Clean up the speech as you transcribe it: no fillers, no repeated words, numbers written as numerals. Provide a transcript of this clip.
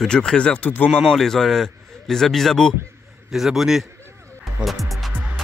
Que Dieu préserve toutes vos mamans, les abisabos, les abonnés. Voilà.